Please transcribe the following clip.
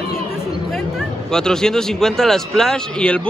450. 450 la Splash y el